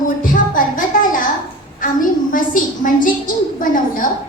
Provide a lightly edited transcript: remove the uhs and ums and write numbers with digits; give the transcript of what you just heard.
मोठ्या पर्वताला आम्ही मसी म्हणजे इंक बनवलं.